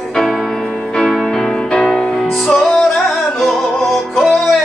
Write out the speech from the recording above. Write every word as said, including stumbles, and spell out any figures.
空の声。